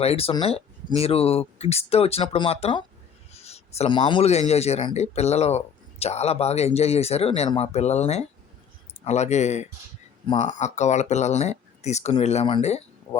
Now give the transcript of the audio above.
Rides ఉన్నాయి. మీరు కిడ్స్తో వచ్చినప్పుడు మాత్రం అసలు మామూలుగా ఎంజాయ్ చేయరండి. పిల్లలు చాలా బాగా ఎంజాయ్ చేశారు. నేను మా పిల్లల్ని అలాగే మా అక్క వాళ్ళ పిల్లల్ని తీసుకుని వెళ్ళామండి.